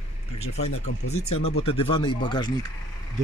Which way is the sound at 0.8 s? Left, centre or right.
Centre.